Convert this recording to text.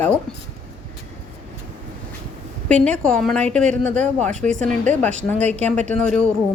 പിന്നെ കോമൺ ആയിട്ട് വരുന്നത് വാഷ് ബേസിൻ ഉണ്ട്, ഭക്ഷണം കഴിക്കാൻ പറ്റുന്ന ഒരു റൂം.